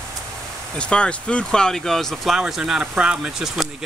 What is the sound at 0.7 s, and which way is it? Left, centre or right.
Speech, centre.